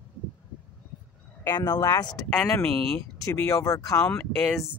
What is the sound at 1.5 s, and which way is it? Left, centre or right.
Speech, left.